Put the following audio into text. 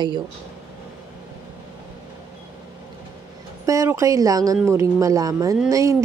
Pero kailangan mo ring malaman na hindi